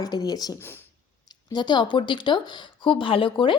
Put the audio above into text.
দিয়েছি, যাতে অপর দিকটাও খুব ভালো করে।